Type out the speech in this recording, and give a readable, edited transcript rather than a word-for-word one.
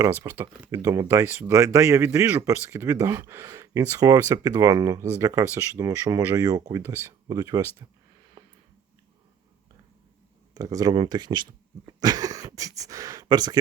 Транспорту від дому. Дай сюди, дай я відріжу, персик, і тобі дам. Він сховався під ванну, злякався, що думав, що може його кудись будуть вести. Так, зробимо технічно. Персик, я.